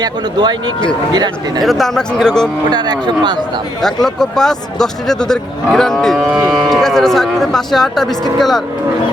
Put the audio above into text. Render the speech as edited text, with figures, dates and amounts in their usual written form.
এখনো দোয়াইনি, গ্যারান্টি নাই। এটার দাম রাখছেন কিরকম? ওটার 105 দাম। 1,05,000, 10 লিটার দুধের গ্যারান্টি। ঠিক আছে, এটা সাইড করে পাশে আটটা বিস্কিট কালার।